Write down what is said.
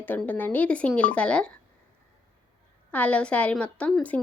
ఉంటుందండి. ఇది single colour, all over sari మొత్తం.